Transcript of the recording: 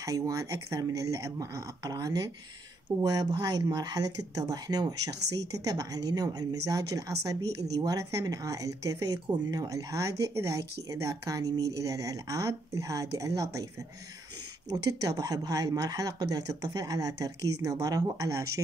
الحيوان أكثر من اللعب مع أقرانه. وبهاي المرحلة تتضح نوع شخصيته تبعا لنوع المزاج العصبي اللي ورثه من عائلته، فيكون من نوع الهادئ إذا كان يميل إلى الألعاب الهادئة اللطيفة. وتتضح بهاي المرحلة قدرة الطفل على تركيز نظره على شيء.